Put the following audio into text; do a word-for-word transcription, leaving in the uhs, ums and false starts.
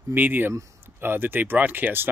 medium uh, that they broadcast.